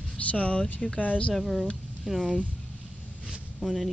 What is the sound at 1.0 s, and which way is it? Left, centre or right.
Speech, left.